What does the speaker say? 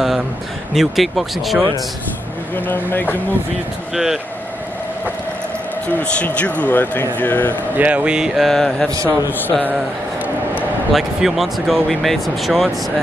New kickboxing shorts. Yes. We're gonna make the movie to Shinjuku, I think. Yeah, we have some. Like a few months ago, we made some shorts.